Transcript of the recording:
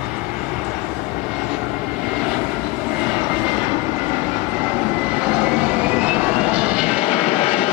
(no speech)